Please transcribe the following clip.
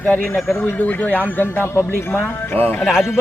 કરીને કરવું લેવું જોઈએ આમ જનતા પબ્લિકમાં. અને આજુબાજુ.